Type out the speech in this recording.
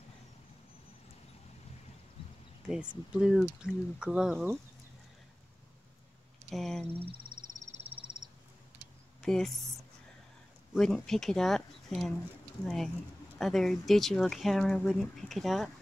This blue, blue glow. And this wouldn't pick it up, and my other digital camera wouldn't pick it up.